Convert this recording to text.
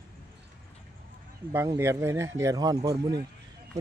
บังแดดไว้นะแดดฮ้อนโพดมื้อนี้